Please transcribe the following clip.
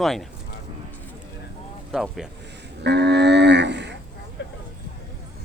น้อยเนี่ย28